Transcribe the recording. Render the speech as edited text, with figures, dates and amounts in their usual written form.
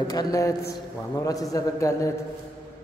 ቀለት ውሃ መብራት ሲዘረጋለት።